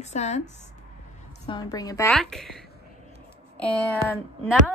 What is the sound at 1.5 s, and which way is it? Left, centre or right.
A woman's voice, centre.